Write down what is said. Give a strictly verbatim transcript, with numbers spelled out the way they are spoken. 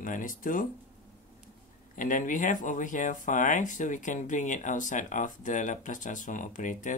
Minus two. And then we have over here five, so we can bring it outside of the Laplace transform operator.